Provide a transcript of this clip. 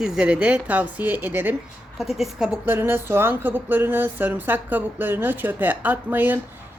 Sizlere de tavsiye ederim. Patates kabuklarını, soğan kabuklarını, sarımsak kabuklarını çöpe atmayın.